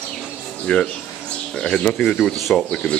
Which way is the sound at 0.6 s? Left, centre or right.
Left.